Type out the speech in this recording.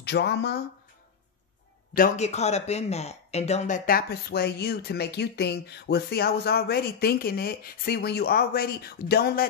Drama. Don't get caught up in that. And don't let that persuade you to make you think, well, see, I was already thinking it. See, when you already, don't let